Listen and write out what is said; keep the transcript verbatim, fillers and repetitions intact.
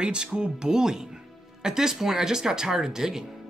School bullying. At this point, I just got tired of digging.